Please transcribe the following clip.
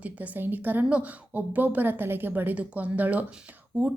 ಸೈನಿಕರನ್ನು ಒಬ್ಬೊಬ್ಬರ ತಲೆಗೆ ಬಡಿದು ಕೊಂದಳು. ಊಟ.